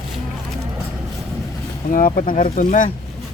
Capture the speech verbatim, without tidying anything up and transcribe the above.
Pang-apat ng kariton na.